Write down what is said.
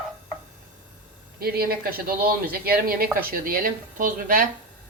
Bir yemek kaşığı dolu olmayacak. Yarım yemek kaşığı diyelim. Toz biber.